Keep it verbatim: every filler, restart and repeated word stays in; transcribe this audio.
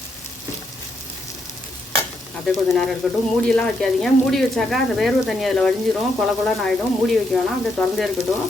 அப்படியே கொஞ்சம் நேரம் இருக்கட்டும். மூடியெல்லாம் வைக்காதீங்க. மூடி வச்சாக்கா அந்த வேர்வை தண்ணி அதில் வடிஞ்சிரும், கொல கொலன்னு ஆகிடும். மூடி வைக்க வேணாம், அப்படியே திறந்தே இருக்கட்டும்.